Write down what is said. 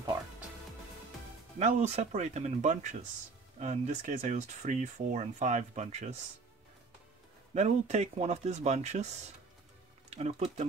Part. Now we'll separate them in bunches. In this case I used 3, 4 and 5 bunches. Then we'll take one of these bunches and we'll put them